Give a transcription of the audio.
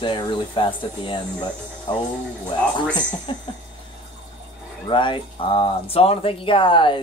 There really fast at the end, but oh well. Right on. So I want to thank you guys.